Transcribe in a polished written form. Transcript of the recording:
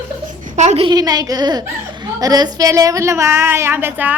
अगं हे नाही ग, रस प्यायला म्हणलं माय आंब्याचा.